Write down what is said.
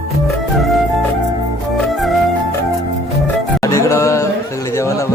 आणि इकडं सगळे जेवायला.